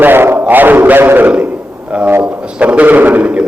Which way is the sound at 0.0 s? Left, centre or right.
Right.